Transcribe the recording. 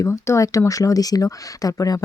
তো একটা মশলাও দিছিল। তারপরে আবার।